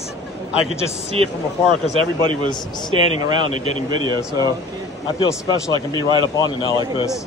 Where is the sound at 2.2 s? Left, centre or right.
Right.